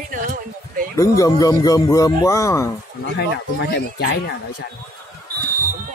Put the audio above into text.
Đứng gom gom gom gom quá mà. Nó thấy nào cũng phải thêm một trái nào đội xanh.